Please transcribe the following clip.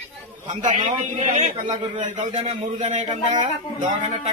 आमचा गाव तुम्ही काय कल्ला करू राहिले? जाऊ द्या ना, मरू द्या ना एखादा दवाखान्यात.